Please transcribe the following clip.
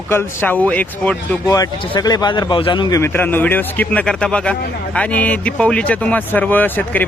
Local, Shahu, export, गुवाहाटीचे सगळे बाजारभाव जाणून घेऊ मित्रांनो. व्हिडिओ स्किप न करता बघा आणि दीपावलीच्या तुम्हाला सर्व शेतकरी.